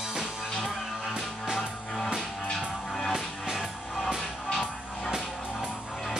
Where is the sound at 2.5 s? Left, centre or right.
Centre.